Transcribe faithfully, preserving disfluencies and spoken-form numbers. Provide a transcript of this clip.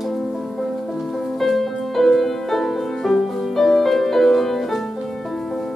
(no speech)